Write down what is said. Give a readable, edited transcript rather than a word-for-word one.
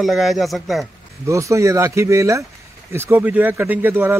लगाया जा सकता है। दोस्तों ये राखी बेल है, इसको भी जो है कटिंग के द्वारा।